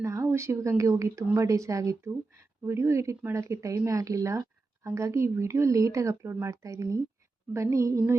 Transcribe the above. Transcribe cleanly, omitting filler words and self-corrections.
ನಾವು ಶಿವಗಂಗೆ ಹೋಗಿ ತುಂಬ ಡೇಸ್ ಆಗಿತ್ತು. ವಿಡಿಯೋ ಎಡಿಟ್ ಮಾಡೋಕ್ಕೆ ಟೈಮೇ ಆಗಲಿಲ್ಲ. ಹಾಗಾಗಿ ವಿಡಿಯೋ ಲೇಟಾಗಿ ಅಪ್ಲೋಡ್ ಮಾಡ್ತಾಯಿದ್ದೀನಿ. ಬನ್ನಿ, ಇನ್ನೂ.